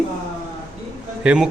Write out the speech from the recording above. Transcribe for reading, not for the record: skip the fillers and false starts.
हे.